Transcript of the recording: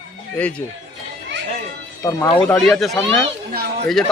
এই যে তার মাও দাঁড়িয়ে আছে সামনে, এই যে।